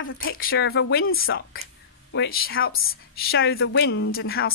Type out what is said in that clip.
I have a picture of a windsock, which helps show the wind and how